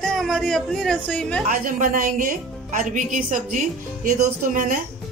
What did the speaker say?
है हमारी अपनी रसोई में। आज हम बनाएंगे अरबी की सब्जी। ये दोस्तों मैंने